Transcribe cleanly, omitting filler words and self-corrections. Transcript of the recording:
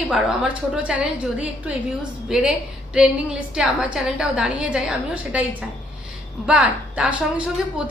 পারো। আমার ছোট চ্যানেল যদি একটু ভিউজ বেড়ে ট্রেন্ডিং লিস্টে আমার চ্যানেলটাও দাঁড়িয়ে যায়, আমিও সেটাই চাই। বাট তার সঙ্গে সঙ্গে।